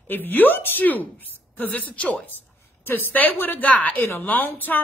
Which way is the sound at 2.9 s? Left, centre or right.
Left.